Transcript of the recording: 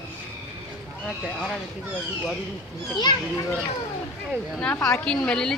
না, পার্কিং মেলিলে।